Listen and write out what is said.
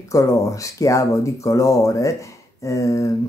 Piccolo schiavo di colore.